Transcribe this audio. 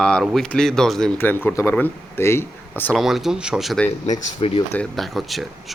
আর weekly 10 দিন claim করতে পারবেন। তো এই, আসসালামু আলাইকুম, সবার সাথে নেক্সট ভিডিওতে দেখা হচ্ছে।